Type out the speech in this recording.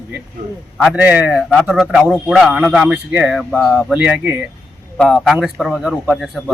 ಆದರೆ ರಾತ್ರೋರಾತ್ರಿ ಅವರು ಕೂಡ ಹಣದ ಆಮಿಷಕ್ಕೆ ಬಲಿಯಾಗಿ ಕಾಂಗ್ರೆಸ್ ಪರವಾಗಿ ಅವರು ಉಪಾಧ್ಯಕ್ಷ.